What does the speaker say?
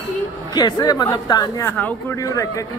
कैसे मतलब Tanya, how could you recognize?